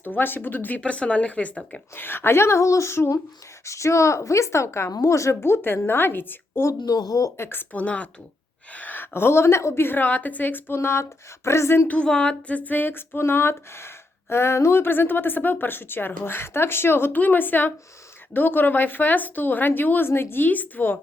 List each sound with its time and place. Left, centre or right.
0.0 s a woman's voice: left
2.0 s a woman's voice: left
6.7 s speech: left
7.3 s a woman's voice: left
10.8 s speech: left
11.9 s a woman's voice: centre